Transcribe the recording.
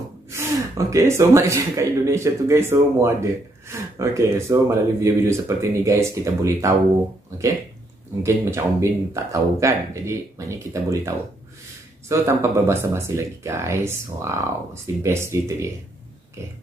Okay, so maknanya kat Indonesia tu guys semua ada. Okay, so melalui video-video seperti ni guys, kita boleh tahu. Okay, mungkin macam Om Bin tak tahu kan, jadi maknanya kita boleh tahu. So tanpa berbasa-basi lagi guys, wow, mesti best cerita dia. Okay.